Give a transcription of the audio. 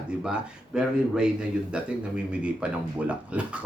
Di ba? Very reyna yung dating, namimigay pa ng bulaklak.